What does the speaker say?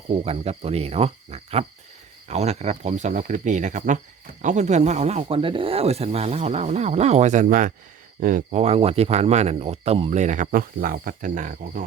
คู่กันกับตัวนี้เนาะนะครับ เอานะครับผมสำหรับคลิปนี้นะครับเนาะเอาเพื่อนๆว่าเอาเล่าก่อนเด้อว่าสันว่าเล่าเล่าเล่าเล่าว่าสันว่า เพราะว่างวดที่ผ่านมานั่นโอ้เต็มเลยนะครับเนาะลาวพัฒนาของเรา